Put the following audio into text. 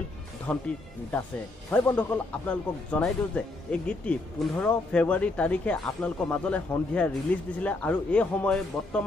ধনটি দাসে। হয় বন্ধুসকল, আপোনালোকক জনাই দিওঁ যে এই গীতটি 15 ফেব্ৰুৱাৰী তাৰিখে আপোনালোকৰ মাজলৈ সন্ধিয়া ৰিলিজ দিছিলে আৰু এই সময় বৰ্তমান।